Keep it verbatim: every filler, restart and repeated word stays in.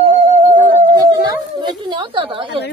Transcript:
একটু নাও, একটু নাও দাদা।